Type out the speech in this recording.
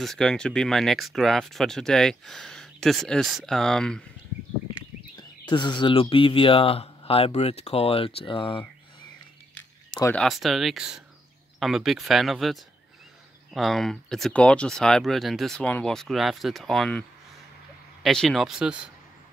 This is going to be my next graft for today. This is a Lobivia hybrid called Asterix. I'm a big fan of it. It's a gorgeous hybrid, and this one was grafted on Echinopsis.